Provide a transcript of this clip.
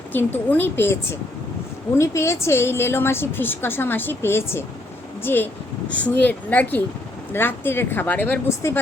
কিন্তু উনি পেয়েছে, এই লেলো মাসি ফিসকষা মাসি পেয়েছে যে শুয়ে নাকি রাত্রিরের খাবার। এবার বুঝতেই।